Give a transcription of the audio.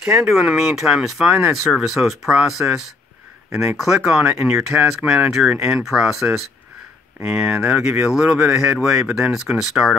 You can do in the meantime is find that ServiceHost process and then click on it in your task manager and end process, and that'll give you a little bit of headway, but then it's going to start